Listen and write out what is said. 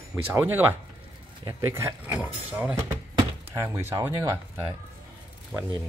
16 nhé các bạn. SPX 16 này, 216 nhé các bạn. Đấy. Các bạn nhìn.